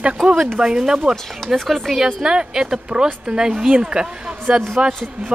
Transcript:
Такой вот двойной набор. Насколько я знаю, это просто новинка. За 22